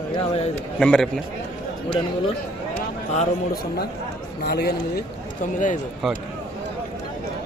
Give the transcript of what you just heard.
55. Number చెప్పిన. 38 630 4895. Okay.